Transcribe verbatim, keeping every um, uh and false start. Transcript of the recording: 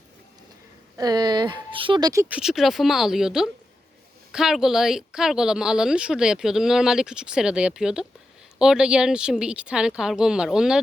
Ee, şuradaki küçük rafımı alıyordum. Kargola, kargolama alanını şurada yapıyordum. Normalde küçük serada yapıyordum. Orada yarın için bir iki tane kargom var. Onları